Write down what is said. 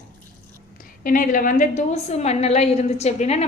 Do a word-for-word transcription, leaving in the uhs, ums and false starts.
ஏன்னா இதில் வந்து தூசு மண்ணெல்லாம் இருந்துச்சு அப்படின்னா.